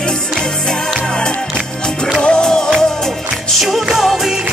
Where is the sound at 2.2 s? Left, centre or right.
Centre.